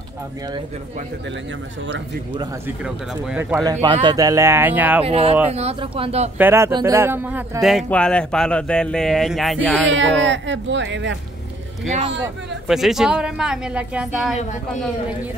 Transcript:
A mí a veces de los guantes de leña me sobran figuras así, creo que las voy a ¿De cuáles guantes de leña, vos? Nosotros cuando Espérate, espérate. Íbamos a traer. ¿De cuáles palos de leña, ñango? Sí, Ñango. Pues sí, mi pobre mami es la que andaba buscando leñita.